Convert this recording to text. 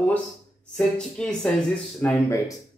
Suppose search key size is 9 bytes.